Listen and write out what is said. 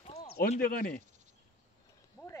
언제 가니? 모레.